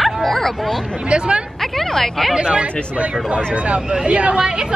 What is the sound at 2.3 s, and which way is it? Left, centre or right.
Speech, right.